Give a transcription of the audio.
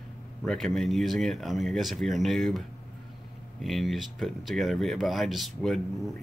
recommend using it. I mean, I guess if you're a noob and you just put it together, but I just would,